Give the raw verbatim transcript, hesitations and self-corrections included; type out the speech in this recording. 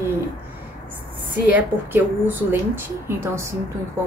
Se é porque eu uso lente, então eu sinto incômodo.